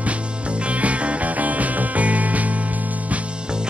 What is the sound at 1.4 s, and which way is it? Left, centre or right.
Music, right.